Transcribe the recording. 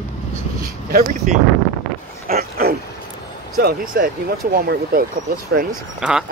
Everything. So he said he went to Walmart with a couple of his friends.